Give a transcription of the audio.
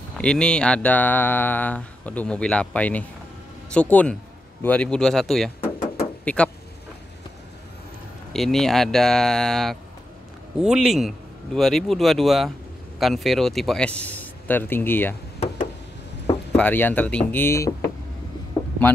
Ini ada, waduh, mobil apa ini? Sukun 2021 ya, pickup. Ini ada Wuling 2022 Confero tipe S tertinggi ya, varian tertinggi.